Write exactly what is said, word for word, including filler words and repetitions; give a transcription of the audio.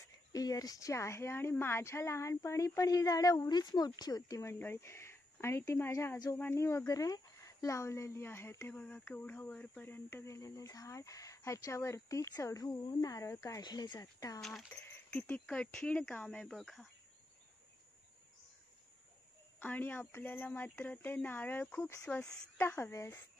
इयर्सची आहे आणि माझ्या लहानपणी पण ही झाडं एवढीच मोठी होती मंडळी आणि ती माझ्या आजोबांनी वगैरे लावलेली आहे. ते बघा केवढं वरपर्यंत गेलेलं झाड, ह्याच्यावरती चढून नारळ काढले जातात. किती कठीण काम आहे बघा. आणि आपल्याला मात्र ते नारळ खूप स्वस्त हवे असतात.